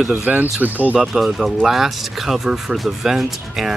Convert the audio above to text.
The vents, we pulled up the last cover for the vent, and